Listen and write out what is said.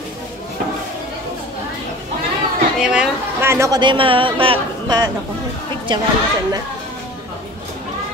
Maano ko din, maano ko, picturean ko sana.